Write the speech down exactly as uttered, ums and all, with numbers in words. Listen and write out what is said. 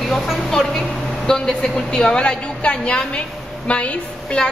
Río San Jorge, donde se cultivaba la yuca, ñame, maíz, plátano.